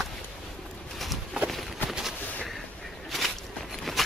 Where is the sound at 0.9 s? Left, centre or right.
Centre.